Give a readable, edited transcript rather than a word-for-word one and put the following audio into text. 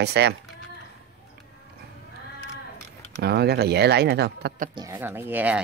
Xem. Nó rất là dễ lấy nè, thấy không? Tách tách nhẹ là nó ra.